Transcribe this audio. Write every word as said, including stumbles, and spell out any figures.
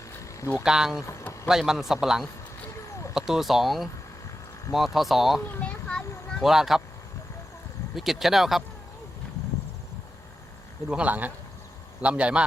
อยู่กลางไร่มันสำปะหลัง ประตูสองมทส โคราชครับ วิกฤต Channel ครับ ไปดูข้างหลังฮะลำใหญ่มาก.